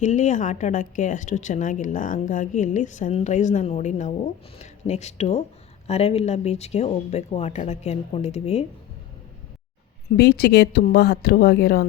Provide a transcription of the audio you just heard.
ಇಲ್ಲಿ ಆಟ ಆಡೋಕ್ಕೆ ಅಷ್ಟು ಚೆನ್ನಾಗಿಲ್ಲ, ಹಂಗಾಗಿ ಇಲ್ಲಿ ಸನ್ರೈಸ್ನ ನೋಡಿ ನಾವು ನೆಕ್ಸ್ಟು ಅರೆವಿಲ್ಲ ಬೀಚ್ಗೆ ಹೋಗಬೇಕು ಆಟ ಆಡೋಕ್ಕೆ ಅಂದ್ಕೊಂಡಿದ್ದೀವಿ. ಬೀಚಿಗೆ ತುಂಬ ಹತ್ತಿರವಾಗಿರೋ.